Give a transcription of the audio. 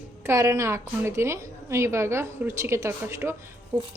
ಖಾರನ ಹಾಕ್ಕೊಂಡಿದ್ದೀನಿ. ಇವಾಗ ರುಚಿಗೆ ತಕ್ಕಷ್ಟು ಉಪ್ಪು.